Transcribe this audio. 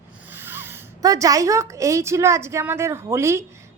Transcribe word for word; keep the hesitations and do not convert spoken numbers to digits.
তো যাই হোক, এই ছিল আজকে আমাদের হোলি।